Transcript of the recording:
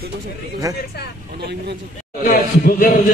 Bekerja.